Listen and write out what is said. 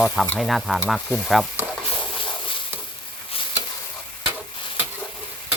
ก็ทำให้น่าทานมากขึ้นครับ